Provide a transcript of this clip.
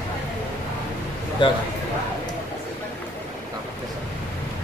Ya.